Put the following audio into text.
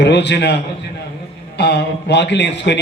రోజున ఆ వాకిలేసుకొని.